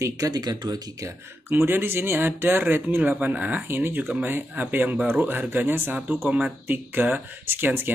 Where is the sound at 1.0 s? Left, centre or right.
Right.